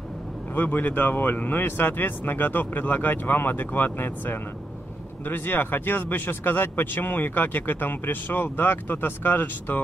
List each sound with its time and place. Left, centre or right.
0.6 s speech: left